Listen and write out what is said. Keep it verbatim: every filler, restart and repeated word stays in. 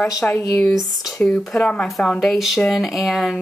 Brush I use to put on my foundation and